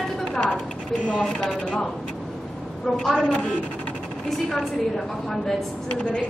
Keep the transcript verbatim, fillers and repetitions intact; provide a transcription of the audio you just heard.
Te beperk met nasie by belang. Prof Adam Habib, Visie-kanselier Afgaan Wits, se direk.